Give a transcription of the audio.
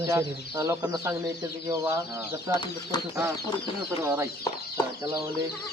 लोकांना सांगणे एकच की बाबा जसं असेल तसं परिस्थिती. हा, परिस्थितीनुसार राहायची. त्याला बोले.